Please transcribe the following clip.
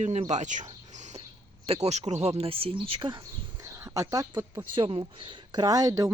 Не бачу. Також кругом насіннячка. А так от по всьому краю, де у